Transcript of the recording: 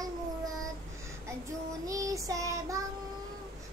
मूरत अजूनी सैभं।